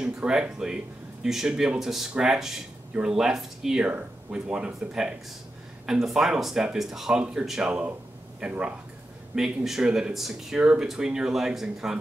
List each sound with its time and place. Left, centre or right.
0.0 s speech: centre
9.3 s speech: centre